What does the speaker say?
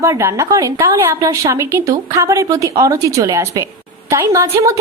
রান্না করেন, তাহলে আপনার স্বামীর কিন্তু খাবারের প্রতি অরুচি চলে আসবে। তাই মাঝে মধ্যে।